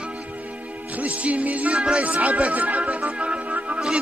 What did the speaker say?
خرجتي milieu براي صحاباتك.